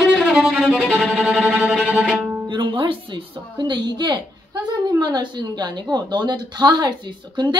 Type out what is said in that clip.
이런 거 할 수 있어. 근데 이게 선생님만 할 수 있는 게 아니고 너네도 다 할 수 있어. 근데